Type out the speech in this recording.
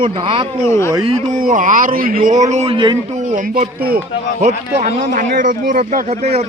4, 5, 6, 7, 8, 9, 10, 11, 12, 13, 14, 15.